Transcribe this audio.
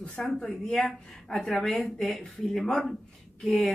Santo hoy día a través de Filemón, que